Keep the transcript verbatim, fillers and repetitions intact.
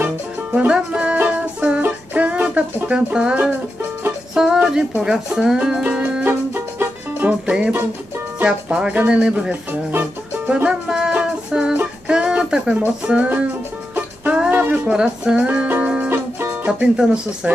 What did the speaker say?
Quando a massa canta por cantar, só de empolgação. Com o tempo se apaga, nem lembro o refrão. Quando a massa canta com emoção, abre o coração, tá pintando sucesso.